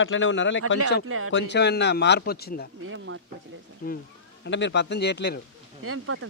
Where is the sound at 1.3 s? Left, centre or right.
Left.